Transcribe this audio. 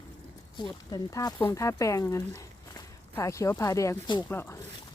ขูดเป็นท่าปงท่าแปลงกัน ผาเขียวผาแดงปลูกแล้ว